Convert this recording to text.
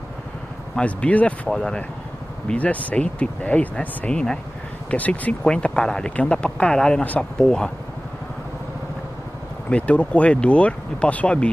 Mas Biz é foda, né? Biz é 110, né? 100, né? Que é 150, caralho. Que anda pra caralho nessa porra. Meteu no corredor e passou a Biz.